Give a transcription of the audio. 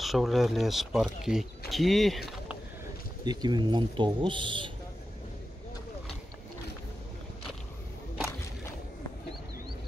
Chevrolet Spark 2, 2019.